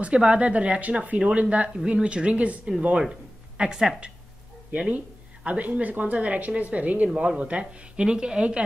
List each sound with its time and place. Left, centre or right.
0.0 s a woman's voice: right